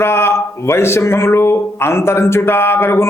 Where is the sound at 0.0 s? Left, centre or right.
Left.